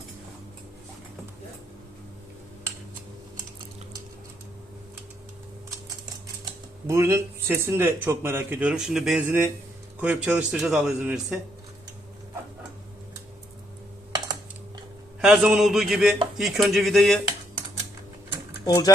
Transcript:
Bu ürünün sesini de çok merak ediyorum. Şimdi benzini koyup çalıştıracağız Allah izin verirse. Her zaman olduğu gibi ilk önce vidayı olacak.